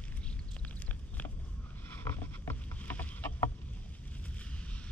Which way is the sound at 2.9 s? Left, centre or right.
Left.